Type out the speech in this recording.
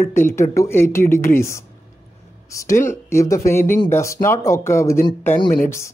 Tilted to 80 degrees. Still, if the fainting does not occur within 10 minutes,